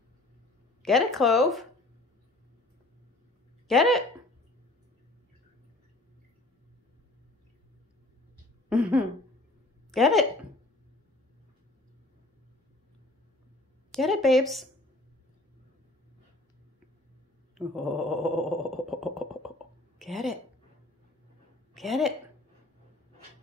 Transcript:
Get it, Clove. Get it. Get it. Get it, babes. Oh, get it. Get it.